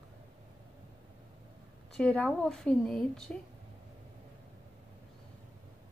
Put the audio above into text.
Tirar o alfinete.